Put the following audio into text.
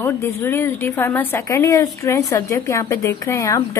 This video is D Pharma second year student subject. यहाँ पे देख रहे हैं आप।